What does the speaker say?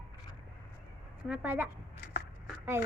Nga pada. Ay.